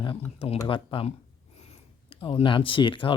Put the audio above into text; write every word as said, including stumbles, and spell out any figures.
ครับตรงใบพัดปั๊ม เอาน้ำฉีดเข้า